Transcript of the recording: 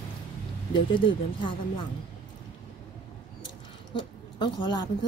เดี๋ยวจะดื่มน้ำชาตำหลัง ต้องขอลาเพื่อน